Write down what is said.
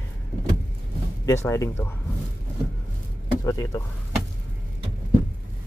Dia sliding tuh. Seperti itu.